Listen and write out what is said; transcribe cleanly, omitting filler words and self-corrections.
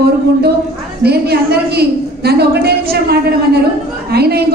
కోరుకుంటూ నేను మీ అందరికీ, నన్ను ఒకటే నిమిషం మాట్లాడమన్నారు, అయినా.